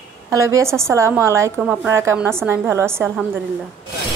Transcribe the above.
Hello BS, আসসালামু আলাইকুম। আপনারা কেমন আছেন? আমি ভালো আছি আলহামদুলিল্লাহ।